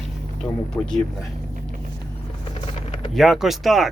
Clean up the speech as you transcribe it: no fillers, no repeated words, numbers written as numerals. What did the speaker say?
Тому подібне. Якось так.